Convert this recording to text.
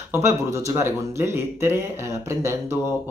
Ma poi ho voluto giocare con le lettere prendendo